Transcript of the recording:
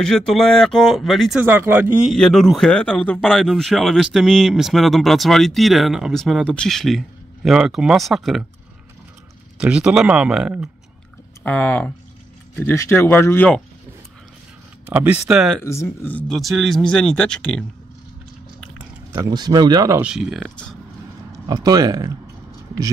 Takže tohle je jako velice základní, jednoduché, takhle to vypadá jednoduše, ale věřte mi, my jsme na tom pracovali týden, aby jsme na to přišli. Jo, jako masakr. Takže tohle máme. A teď ještě uvažuji, jo. Abyste docílili zmizení tečky, tak musíme udělat další věc. A to je, že